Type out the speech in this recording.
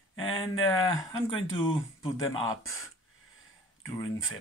And I'm going to put them up during February.